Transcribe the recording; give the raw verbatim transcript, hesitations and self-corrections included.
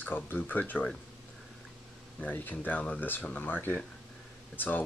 It's called Blue Putdroid. Now you can download this from the market. It's all